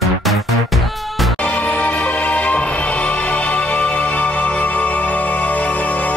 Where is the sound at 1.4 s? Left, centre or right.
Left.